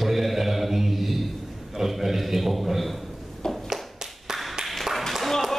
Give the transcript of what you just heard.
Kolera ddala bulungi nga bwe kibadde kiteekwa okukolebwa.